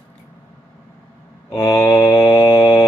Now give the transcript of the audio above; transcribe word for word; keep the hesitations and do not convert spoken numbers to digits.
Oh.